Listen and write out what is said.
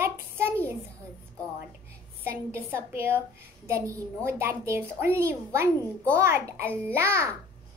That sun is his God. Sun disappear, then he know that there's only one God, Allah.